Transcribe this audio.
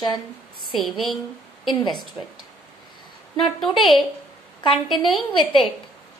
Saving, investment. Now today, continuing with it,